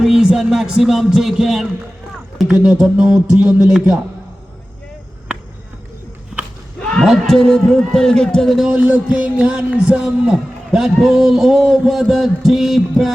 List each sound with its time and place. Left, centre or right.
0.0 s a man's voice: centre
7.0 s a man's voice: centre
8.7 s a man's voice: centre